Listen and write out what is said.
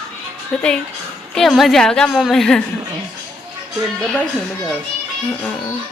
જોતે કે મજા આવે કા મમ્મી? પેટ દબાય છે ને, મજા આવે.